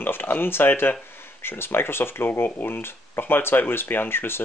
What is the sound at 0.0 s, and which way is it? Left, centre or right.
Speech, left.